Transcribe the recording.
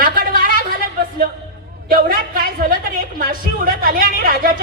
माकड वारा घालत बसलं. तेवढ्यात काय झालं तर एक माशी उडत आली आणि राजाच्या.